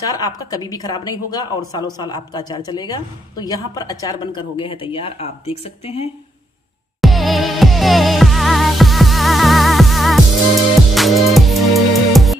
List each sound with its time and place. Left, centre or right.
0.0 s a woman's voice: centre
7.0 s music: centre